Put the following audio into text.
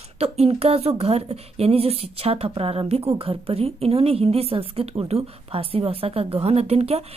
तो इनका जो घर यानी जो शिक्षा था प्रारंभिक वो घर पर ही। इन्होंने हिंदी, संस्कृत, उर्दू, फारसी भाषा का गहन अध्ययन किया।